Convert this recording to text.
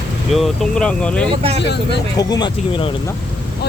요 동그란 거는 고구마 튀김이라 그랬나?